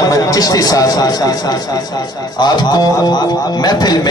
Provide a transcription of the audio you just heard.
अहमद चिश्ती साहब आपको महफिल में।